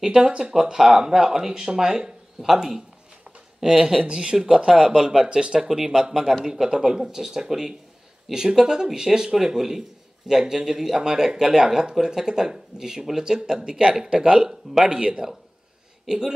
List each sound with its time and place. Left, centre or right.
0.0 s speech: centre
4.0 s speech: right
5.6 s speech: centre